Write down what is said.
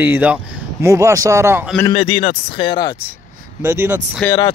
جيدة مباشرة من مدينة الصخيرات. مدينة الصخيرات.